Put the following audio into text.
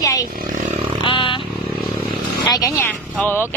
Dây. Đây cả nhà. Trời ơi, cái